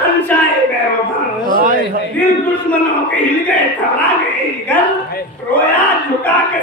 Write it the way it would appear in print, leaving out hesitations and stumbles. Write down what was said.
दिल दुश्मनों के हिल गए, थर्रा गए जिगर, रोया झुका के।